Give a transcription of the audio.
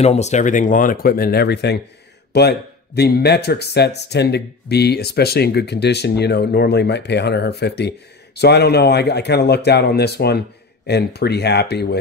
In almost everything, lawn equipment and everything. But the metric sets tend to be, especially in good condition, you know, normally might pay 100, 150. So I don't know. I kind of lucked out on this one and pretty happy.